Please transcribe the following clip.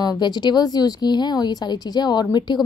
Vegetables use की हैं और ये सारी चीज़ें। और मिट्टी को।